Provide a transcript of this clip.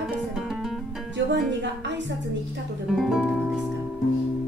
博士はジョバンニが挨拶に来たとでも思ったのですか。